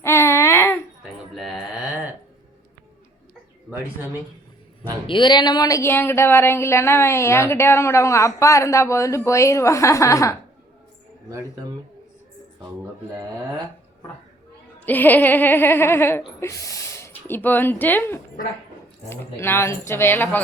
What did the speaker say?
தங்கப்பிள்ள மடி சாமி வாங்க. இவர் என்னமோ இன்னைக்கு என்கிட்ட வரேங்க, இல்லைன்னா என்கிட்ட வர மாட்டாங்க. அவங்க அப்பா இருந்தா போதுன்ட்டு போயிடுவான். மடி சாமி தங்கப்பிள்ள. இப்போ வந்துட்டு நான் வந்துட்டு வேலை பார்க்க.